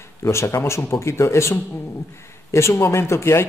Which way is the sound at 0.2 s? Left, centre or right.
Left.